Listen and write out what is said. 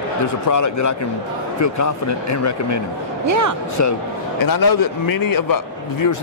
There's a product that I can feel confident in recommending. Yeah. So, and I know that many of our viewers